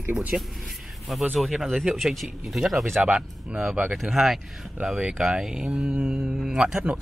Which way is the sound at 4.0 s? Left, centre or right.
Centre.